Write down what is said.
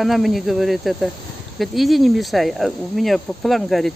Она мне говорит это, говорит, иди не мешай, а у меня план горит.